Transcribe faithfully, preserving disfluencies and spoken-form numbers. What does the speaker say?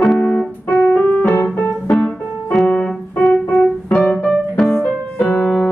(no speech)